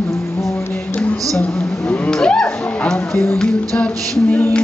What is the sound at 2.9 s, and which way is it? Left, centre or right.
Speech, left.